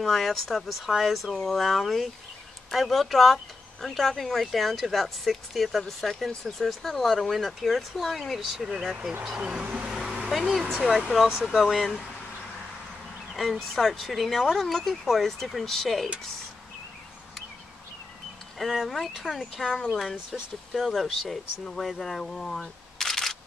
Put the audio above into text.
My f-stop as high as it'll allow me. I'm dropping right down to about 60th of a second since there's not a lot of wind up here. It's allowing me to shoot at f18. If I needed to, I could also go in and start shooting. Now what I'm looking for is different shapes. And I might turn the camera lens just to fill those shapes in the way that I want.